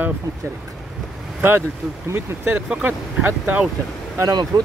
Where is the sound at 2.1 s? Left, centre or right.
Right.